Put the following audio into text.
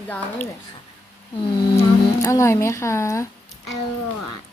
ร้อนเลยค่ะ อืมอร่อยไหมคะ อร่อย